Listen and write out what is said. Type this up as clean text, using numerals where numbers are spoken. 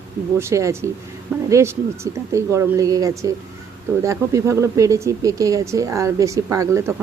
বসে আছি, মানে রেস্ট নিচ্ছি, তাতেই গরম লেগে গেছে। তো দেখো পিফাগুলো পেরেছি, পেকে গেছে, আর বেশি পাকলে তখন।